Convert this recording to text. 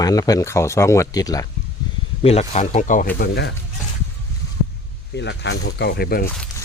มานเพิ่นเข้าสองงวดติดล่ะ มีหลักฐานของเก่าให้เบิ่งเด้อ มีหลักฐานของเก่าให้เบิ่ง